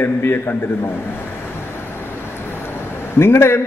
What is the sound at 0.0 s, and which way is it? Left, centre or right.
Speech, left.